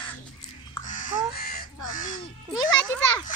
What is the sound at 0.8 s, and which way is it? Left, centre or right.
Crow, left.